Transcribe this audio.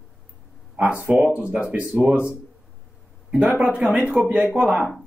As fotos das pessoas. Então é praticamente copiar e colar.